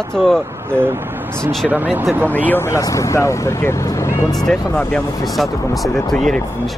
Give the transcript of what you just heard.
Sinceramente come io me l'aspettavo, perché con Stefano abbiamo fissato, come si è detto ieri,